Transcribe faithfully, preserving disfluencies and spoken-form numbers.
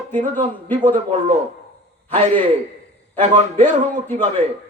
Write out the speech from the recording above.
তিনজন বিপদে পড়লো, হায় রে, এখন বের হবো কিভাবে?